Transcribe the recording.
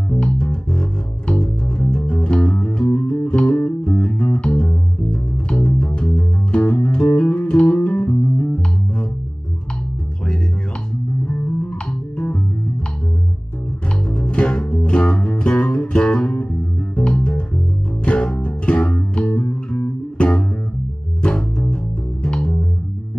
Travailler des nuances.